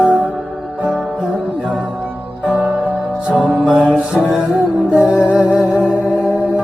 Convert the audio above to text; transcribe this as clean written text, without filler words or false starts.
안녕. 정말 싫은데.